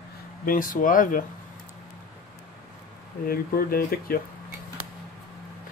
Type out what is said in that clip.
Bem suave, ó. Ele por dentro aqui, ó.